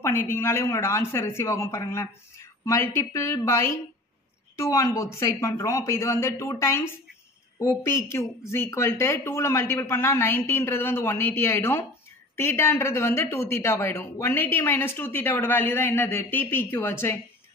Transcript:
பண்ணிட்டீங்கனாலே உங்களோட answer receive ஆகும் பாருங்களேன். Multiple by 2 on both side பண்ணுறோம். அப்போ இது வந்து 2 times OPQ is equal to 2வில் multiple பண்ணால் 90ன்றது வந்து 180 ஆகிடும். தீட்டான்றது வந்து 2 தீட்டாவாயிடும். 180 மைனஸ் 2 தீட்டாவோட வேல்யூ தான் என்னது? டிபிக்யூ வச்சு.